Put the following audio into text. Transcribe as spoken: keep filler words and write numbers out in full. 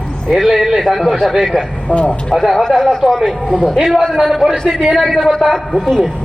ಇರ್ಲಿ ಇರ್ಲಿ, ಸಂತೋಷ ಬೇಕ. ಹಾ. ಅದ ಅದಲ್ಲ ಸ್ವಾಮಿ, ಮತ್ತೆ? ಇಲ್ವಾದ್ರೆ ನನ್ನ ಪರಿಸ್ಥಿತಿ ಏನಾಗಿದೆ ಗೊತ್ತಾ? ಗೊತ್ತಿಲ್ಲ.